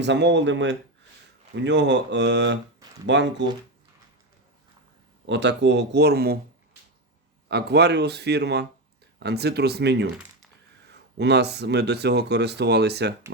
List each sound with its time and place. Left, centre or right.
0.0 s speech: right
5.2 s speech: right
7.4 s speech: right